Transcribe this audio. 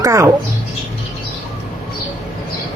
9